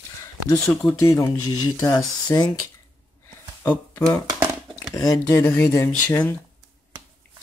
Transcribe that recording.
De ce côté, donc j'ai GTA 5, hop, Red Dead Redemption.